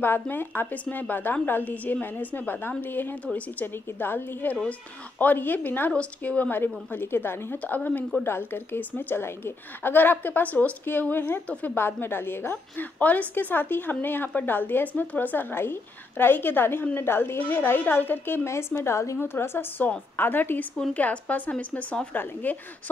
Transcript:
बाद में आप इसमें बादाम डाल दीजिए। मैंने इसमें बादाम लिए हैं, थोड़ी सी चने की दाल ली है रोस्ट, और ये बिना रोस्ट किए हुए हमारे मूंगफली के दाने हैं। तो अब हम इनको डाल करके इसमें चलाएंगे। अगर आपके पास रोस्ट किए हुए हैं तो फिर बाद में डालिएगा। और इसके साथ ही हमने यहाँ पर डाल दिया इसमें थोड़ा सा राई, राई के दाने हमने डाल दिए हैं। राई डाल करके मैं इसमें डाल रही हूँ थोड़ा सा सौंफ, आधा टीस्पून के आसपास हम इसमें सौंफ डालेंगे।